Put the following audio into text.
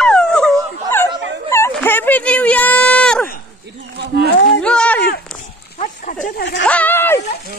Happy New Year!